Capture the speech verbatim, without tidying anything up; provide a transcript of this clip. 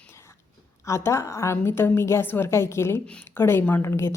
आता आम्ही तर मी गॅसवर काय केले, कढई मांडून घेतली.